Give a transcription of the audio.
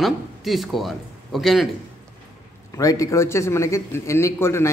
మనం తీసుకోవాలి. ఓకేనండి, రైట్. ఇక్కడ వచ్చేసి మనకి n equal to 9.